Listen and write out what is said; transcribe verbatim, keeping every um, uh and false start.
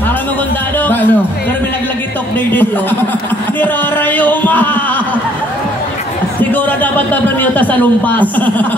Para mo kung dano. Paano? Pero may naglagitok din dito. Nirarayuma! Siguro dapat pa premyo ta sa lumpas.